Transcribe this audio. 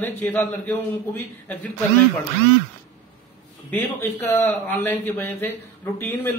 6-7 लड़के उनको भी एग्जिट करने पड़ रहे हैं। इसका ऑनलाइन की वजह से रूटीन में।